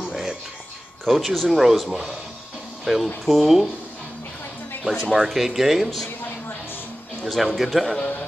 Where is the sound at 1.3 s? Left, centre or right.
Centre.